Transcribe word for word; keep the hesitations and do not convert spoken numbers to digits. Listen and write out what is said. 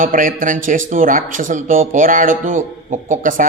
ప్రయత్నం చేస్తూ రాక్షసులతో పోరాడుతూ ఒక్కొక్కసారి.